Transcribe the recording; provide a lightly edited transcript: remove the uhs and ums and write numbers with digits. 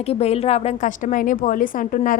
Bail రావడం కష్టమని police అంటున్నారు.